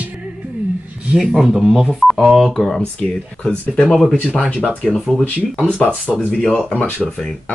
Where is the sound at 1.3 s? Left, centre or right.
Centre.